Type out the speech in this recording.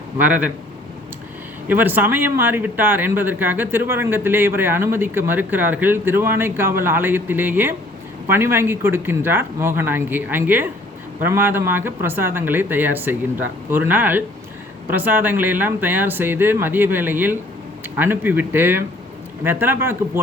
வரதன். இவர் சமயம் மாறிவிட்டார் என்பதற்காக திருவரங்கத்திலே இவரை அனுமதிக்க மறுக்கிறார்கள். திருவானைக்காவல் ஆலயத்திலேயே பணி வாங்கி கொடுக்கின்றார் மோகனாங்கி. அங்கே பிரமாதமாக பிரசாதங்களை தயார் செய்கின்றார். ஒரு நாள் பிரசாதங்களை எல்லாம் தயார் செய்து மதிய வேளையில் அனுப்பிவிட்டு வெத்தலைப்பாக்கு.